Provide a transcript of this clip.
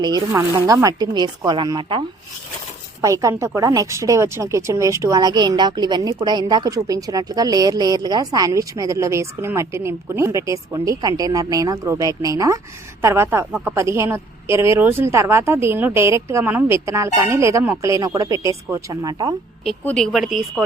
Layer మందంగా మట్టిని వేసుకోవాలన్నమాట. పైకంతా కూడా నెక్స్ట్ డే వచ్చిన కిచెన్ వేస్ట్ అలాగే ఎండాకులు ఇవన్నీ కూడా ఇందాక చూపించినట్లుగా లేయర్లుగా శాండ్విచ్ మెథడ్లో వేసుకుని మట్టిని నింపుకుని పెట్టేసుకోండి, కంటైనర్నైనా గ్రో బ్యాగ్నైనా. తర్వాత ఒక 15-20 రోజుల తర్వాత దీనిలో డైరెక్ట్గా మనం విత్తనాలు కానీ లేదా మొక్కలైనా కూడా పెట్టేసుకోవచ్చు అనమాట. ఎక్కువ దిగుబడి తీసుకోవడం.